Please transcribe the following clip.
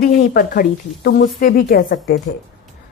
यहीं पर खड़ी थी, तुम मुझसे भी कह सकते थे।